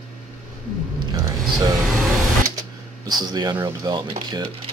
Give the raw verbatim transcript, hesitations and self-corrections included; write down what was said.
Alright, so this is the Unreal Development Kit.